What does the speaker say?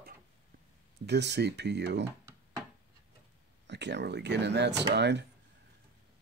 This CPU, I can't really get in that side.